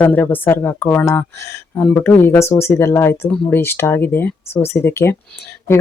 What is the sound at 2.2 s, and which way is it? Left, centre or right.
Speech, left.